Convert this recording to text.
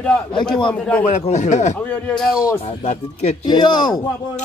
I can't want to come over here come kill him. That it catch you. Yo!